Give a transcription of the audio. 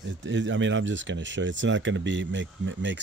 I mean, I'm just going to show you. It's not going to be make